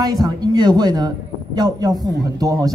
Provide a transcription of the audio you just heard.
一场音乐会呢，要付很多哈。